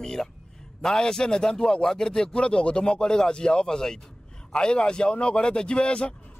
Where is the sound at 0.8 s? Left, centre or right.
Centre.